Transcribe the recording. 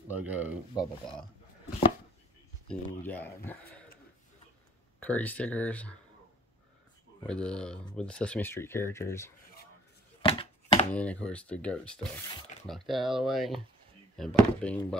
Logo, blah, blah, blah. Then you got Curdy stickers with the Sesame Street characters. And then, of course, the goat stuff. Knock that out of the way. And bada bing, bada.